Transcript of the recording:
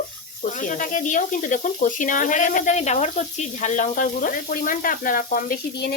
কষিয়ে টমেটোটাকে দিয়েও কিন্তু দেখুন কষিয়ে নেওয়া হয়ে গেছে। মধ্যে আমি ব্যবহার করছি ঝাল লঙ্কার গুঁড়ো। এর পরিমাণটা আপনারা কম বেশি দিয়ে নেবেন।